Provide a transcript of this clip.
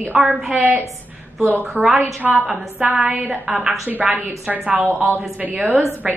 The armpit, the little karate chop on the side. Actually, Brad Yates starts out all of his videos right